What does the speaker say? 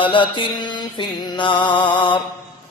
في النار.